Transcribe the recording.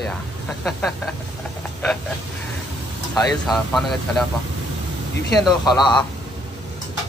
呀，炒一炒，放那个调料包，鱼片都好了啊。